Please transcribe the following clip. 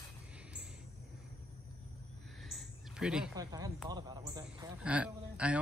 It's pretty. In fact, I hadn't thought about it with that scaffolding over there. I